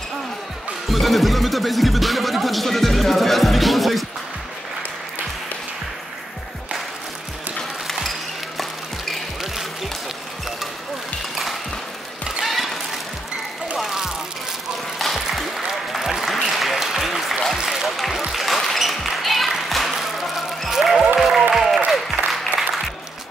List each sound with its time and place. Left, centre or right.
0.8 s music: centre
8.5 s music: centre
12.4 s a sound: centre
15.0 s applause: centre
17.6 s a sound: centre
18.3 s basketball bounce: centre
19.7 s a sound: centre
20.6 s music: centre
21.2 s applause: centre